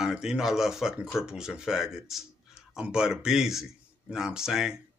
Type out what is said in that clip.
You know I love fucking cripples and faggots. I'm Butta Beezy. You know what I'm saying?